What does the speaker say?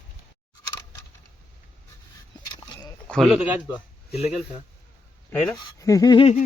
खोल. होतं का आधी तुला? किल्ले गेलं ना, आहे ना?